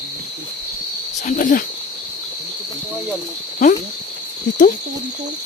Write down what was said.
Saan ba na? Ha? Dito? Dito.